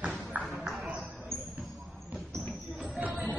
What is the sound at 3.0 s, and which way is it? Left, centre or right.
Music, right.